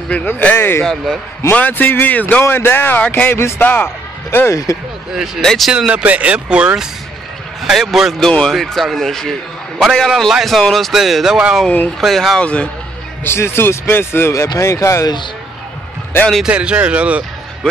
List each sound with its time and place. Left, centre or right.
0.1 s speech: left
5.4 s speech: centre
5.7 s speech: centre
7.6 s speech: centre
8.3 s speech: centre
8.5 s speech: centre
12.4 s speech: centre
13.2 s speech: left
16.4 s speech: centre